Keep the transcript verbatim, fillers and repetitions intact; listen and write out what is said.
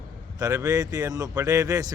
ತರಬೇತಿಯನ್ನು ಪಡೆಯದೆ.